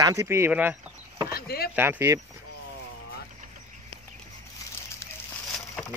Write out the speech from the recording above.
30 ปีเพิ่นว่า 30 30